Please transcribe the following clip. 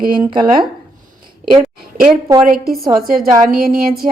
Green colour. এরপর একটি সসের জার নিয়ে নিয়েছি।